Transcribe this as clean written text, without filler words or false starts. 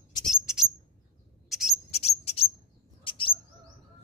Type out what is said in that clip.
(no speech)